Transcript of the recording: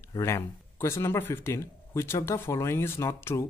RAM. Question number 15, which of the following is not true?